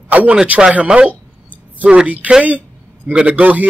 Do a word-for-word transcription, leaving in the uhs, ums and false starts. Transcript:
I wanna try him out. forty K. I'm gonna go here.